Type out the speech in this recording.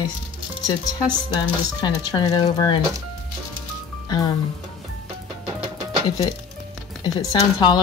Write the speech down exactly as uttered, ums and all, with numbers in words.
To test them, just kind of turn it over, and um, if it if it sounds hollow,